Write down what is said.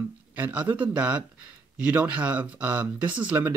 And other than that, you don't have, this is limited.